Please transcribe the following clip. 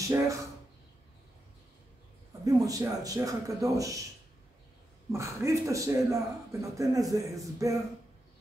אלשיך, רבי משה אלשיך הקדוש, מחריף את השאלה ונותן לזה הסבר.